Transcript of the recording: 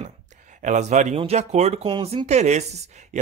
Elas variam de acordo com os interesses e